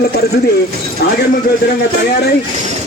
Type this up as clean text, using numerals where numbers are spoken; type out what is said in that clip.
పరిస్థితి ఆగమ గోచరంగా తయారై.